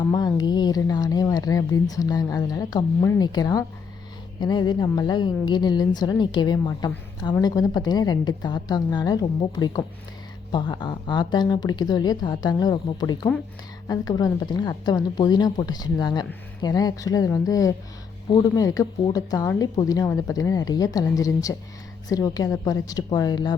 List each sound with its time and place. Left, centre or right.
0.1 s a woman's voice: centre